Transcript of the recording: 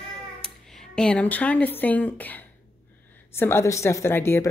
And I'm trying to think some other stuff that I did, but